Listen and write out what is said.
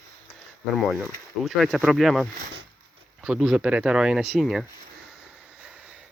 Нормально. Получається проблема, що дуже перетирає насіння.